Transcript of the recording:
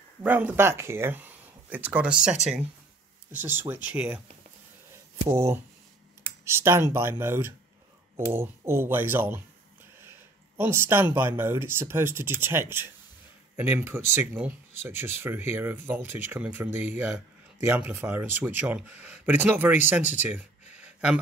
Round the back here, it's got a setting, there's a switch here for standby mode or always on. On standby mode, it's supposed to detect an input signal, such as through here, a voltage coming from the amplifier, and switch on. But it's not very sensitive.